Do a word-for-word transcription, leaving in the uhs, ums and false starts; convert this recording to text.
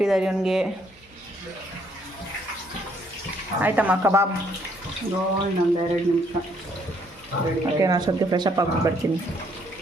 ಇದ್ದಾರೆ ಇವನಿಗೆ. ಆಯ್ತಮ್ಮ ಕಬಾಬ್? ಇನ್ನೊಂದು ಎರಡು ನಿಮಿಷ. ಓಕೆ, ನಾನು ಅಷ್ಟೊತ್ತಿಗೆ ಫ್ರೆಶ್ ಅಪ್ ಆಗ್ಬಿಟ್ಟು ಬರ್ತೀನಿ.